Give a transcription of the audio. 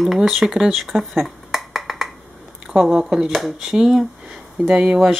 2 xícaras de café. Coloco ali direitinho e daí eu